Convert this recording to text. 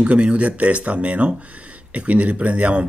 5 minuti a testa almeno, e quindi riprendiamo un